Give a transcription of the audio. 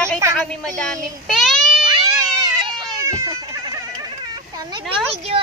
Nakita kami madaming pig! Sana No? binidyo.